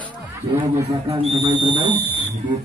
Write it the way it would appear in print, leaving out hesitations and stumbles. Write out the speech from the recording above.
Dia merupakan pemain terbaik di.